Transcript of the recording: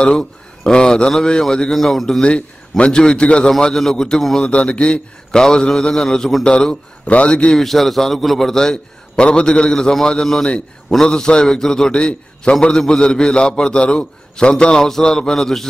ధన వ్యయం అధికంగా ఉంటుంది. మంచి వ్యక్తిగా సమాజంలో గుర్తింపు పొందడానికి కావలసిన విధంగా నడుచుకుంటారు. రాజకీయ విషయాలు సానుకూల పడతాయి. పరపతి కలిగిన సమాజంలోని ఉన్నత స్థాయి వ్యక్తులతోటి సంప్రదింపులు జరిపి లాభపడతారు. సంతాన అవసరాలపైన దృష్టి.